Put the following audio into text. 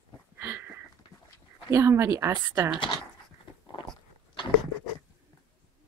Hier haben wir die Aster.